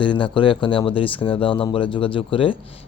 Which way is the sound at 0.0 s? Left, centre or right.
Centre.